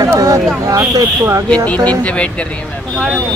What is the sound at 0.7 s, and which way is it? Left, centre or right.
Speech, right.